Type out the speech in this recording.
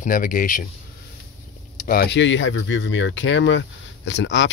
Navigation. Here you have your rearview mirror camera. That's an option.